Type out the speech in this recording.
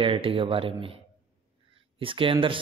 के बारे में। इसके अंदर।